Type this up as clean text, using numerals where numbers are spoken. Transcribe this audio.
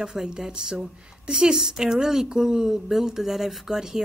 Stuff like that. So this is a really cool build that I've got here.